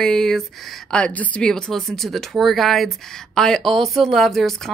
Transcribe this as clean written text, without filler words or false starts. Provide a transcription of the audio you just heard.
Just to be able to listen to the tour guides. I also love there's